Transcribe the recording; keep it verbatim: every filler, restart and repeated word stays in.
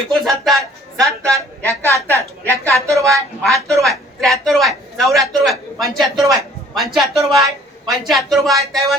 एकोणसत्तर, सत्तर, एकाहत्तर, एकाहत्तर रुपये, बहात्तर रुपये, त्र्याहत्तर रुपये, चौऱ्याहत्तर रुपये, पंच्याहत्तर रुपये, पंच्याहत्तर रुपये, पंच्याहत्तर रुपये, तैवान.